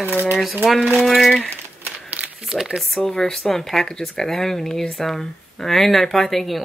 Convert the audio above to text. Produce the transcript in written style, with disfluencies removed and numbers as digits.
And then there's one more. This is like a silver, still in packages, guys. I haven't even used them. I know you're probably thinking,